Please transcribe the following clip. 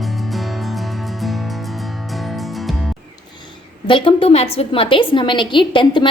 Welcome to Maths with Mathesh. நம்ம இன்னைக்கு 10th.